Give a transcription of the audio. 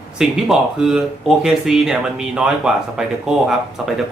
สิ่งที่บอกคือ OKC เนี่ยมันมีน้อยกว่า Spyderco ครับ Spyderco.